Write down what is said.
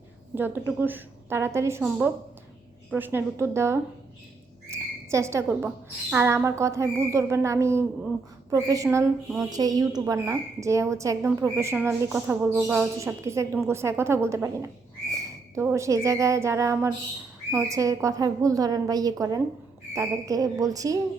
যতটুকু তাড়াতাড়ি সম্ভব প্রশ্নের উত্তর দেওয়ার চেষ্টা করব। আর আমার কথায় ভুল ধরবেন না, আমি প্রফেশনাল হচ্ছে ইউটিউবার না যে হচ্ছে একদম প্রফেশনালি কথা বলবো বা হচ্ছে সব কিছু একদম গোছায় কথা বলতে পারি না। তো সেই জায়গায় যারা আমার হচ্ছে কথায় ভুল ধরেন বা ইয়ে করেন তাদেরকে বলছি।